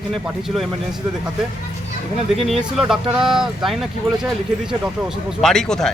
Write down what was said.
এখানে পাঠিয়েছিল এমার্জেন্সিতে দেখাতে, এখানে দেখে নিয়ে এসেছিলো। ডাক্তাররা জানি না কি বলেছে, লিখে দিয়েছে ডক্টর ওষুধ ফষুধ। বাড়ি কোথায়?